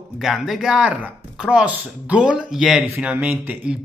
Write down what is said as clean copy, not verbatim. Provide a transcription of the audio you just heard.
Grande garra, cross, gol. Ieri finalmente il